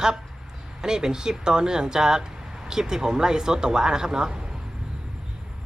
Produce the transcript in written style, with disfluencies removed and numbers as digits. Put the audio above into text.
ครับ อันนี้เป๋นคลิปต่อเนื่องจากคลิปตี้ผมไลฟ์สดตะวานะครับเนาะ